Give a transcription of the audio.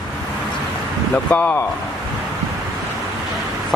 แล้วก็